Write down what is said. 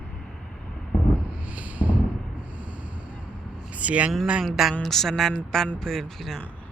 เสียงนางดังสนั่นปั่นเพิ่นพี่น้อง